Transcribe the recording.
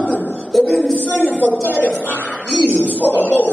They've been singing for 35 years for the Lord.